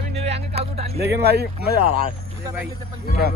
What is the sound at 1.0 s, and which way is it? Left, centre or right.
Speech, right.